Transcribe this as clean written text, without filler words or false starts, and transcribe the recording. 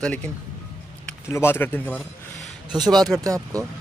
लेकिन चलो बात करते हैं इनके बारे में। सबसे बात करते हैं आपको।